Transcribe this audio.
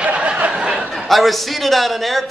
I was seated on an airplane.